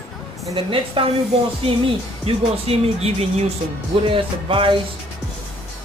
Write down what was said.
And the next time you gonna see me, you gonna see me giving you some good ass advice.